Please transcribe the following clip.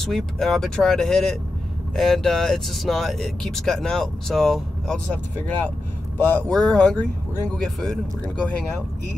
Sweep, and I've been trying to hit it, and it's just not, it keeps cutting out, so I'll just have to figure it out. But we're hungry. We're gonna go get food. We're gonna go hang out, eat.